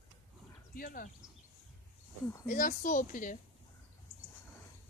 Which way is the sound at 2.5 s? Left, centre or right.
Left.